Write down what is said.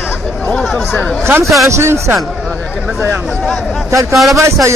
عمره كم سنة؟ 25 سنة. ماذا يعمل؟ كان كهربائي.